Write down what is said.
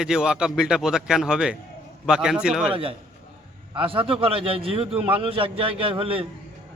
যে ওয়াকফ বিলটা প্রত্যাখ্যান হবে বা ক্যান্সেল হবে? যায়, আশা তো করা যায়, যেহেতু মানুষ এক জায়গায় হলে।